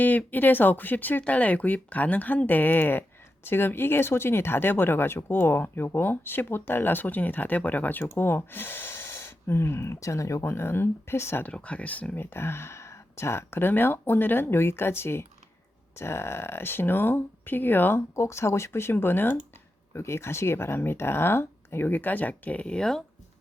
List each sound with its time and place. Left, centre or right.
0.0 s speech: left
11.4 s speech: left
12.2 s speech: left
18.2 s speech: left; by 23.0 s centre